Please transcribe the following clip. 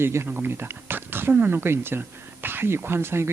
얘기하는 겁니다. 탁 털어놓는 거. 이제는 다 이 관상이고.